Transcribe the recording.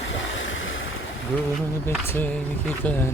Gurbete giden.